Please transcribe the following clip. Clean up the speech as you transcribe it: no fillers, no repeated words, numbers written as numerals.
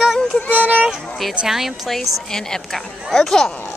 Going to dinner? The Italian place in Epcot. Okay.